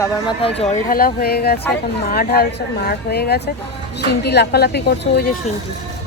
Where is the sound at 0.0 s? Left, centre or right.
Centre; by 5.4 s left.